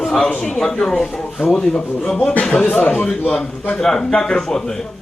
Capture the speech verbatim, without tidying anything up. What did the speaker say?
А по первому вопросу. А вот и вопрос. Работает по старому регламенту. Так. Как, как работает?